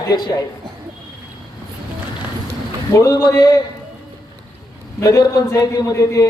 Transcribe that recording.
अध्यक्ष आहेत. वडूजमध्ये नगरपंचायतीमध्ये ते.